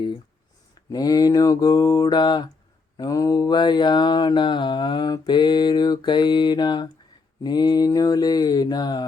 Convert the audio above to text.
నేను కూడా నువ్వయానా పేరుకైనా నేను లేనా.